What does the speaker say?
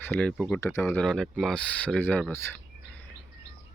আসলে এই পুকুরটাতে আমাদের অনেক মাছ রিজার্ভ আছে।